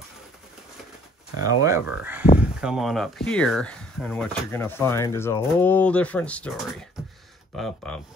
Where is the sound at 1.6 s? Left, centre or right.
Centre.